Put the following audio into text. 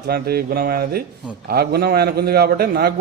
అట్లాంటి గుణం ఆయనది. ఆ గుణం ఆయనకుంది కాబట్టి నాకు.